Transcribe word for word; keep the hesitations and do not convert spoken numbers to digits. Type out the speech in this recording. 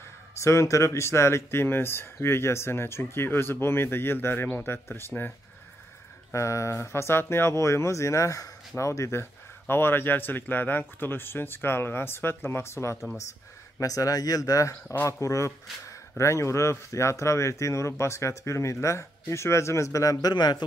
Sevintirib ishlaylik deymiz uy egasini, chunki o'zi bo'lmaydi yilda remont ettirishni. Fasadni oboyimiz yana nima deydi, ovoragarchiliklardan qutulish uchun chiqarilgan sifatli mahsulotimiz. Masalan, yilda oq urib, rang urib, yo travertin urib boshqa etib yurmaydilar. Shu vajimiz bilan bir marta.